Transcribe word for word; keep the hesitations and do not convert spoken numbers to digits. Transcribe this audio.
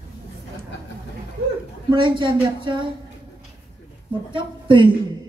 Một anh chàng đẹp trai, một nhóc tỳ.